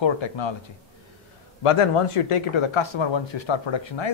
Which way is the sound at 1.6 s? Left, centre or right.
Left.